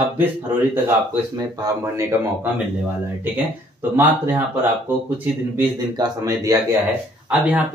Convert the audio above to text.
26 फरवरी तक आपको इसमें फॉर्म भरने का मौका मिलने वाला है, ठीक है। तो मात्र यहाँ पर आपको कुछ ही दिन, 20 दिन का समय दिया गया है। अब यहाँ।